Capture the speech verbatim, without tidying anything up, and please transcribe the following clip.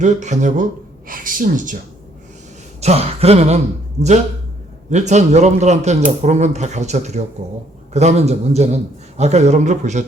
단엽의 핵심이죠. 자, 그러면은 이제 일단 여러분들한테 이제 그런 건 다 가르쳐 드렸고, 그 다음에 이제 문제는 아까 여러분들 보셨.